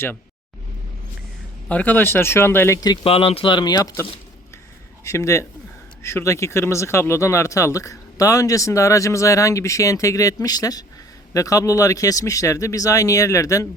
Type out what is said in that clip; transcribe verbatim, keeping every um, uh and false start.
Arkadaşlar, şu anda elektrik bağlantılarımı yaptım. Şimdi şuradaki kırmızı kablodan artı aldık. Daha öncesinde aracımıza herhangi bir şey entegre etmişler ve kabloları kesmişlerdi. Biz aynı yerlerden.